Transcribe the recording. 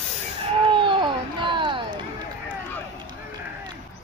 Oh, no.